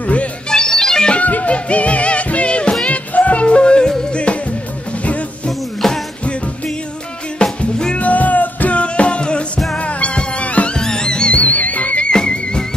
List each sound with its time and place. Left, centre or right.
0.0 s music: left
0.5 s music: centre
1.1 s music: left
5.5 s music: centre
7.4 s music: centre
7.9 s music: left
10.8 s music: centre
12.1 s music: centre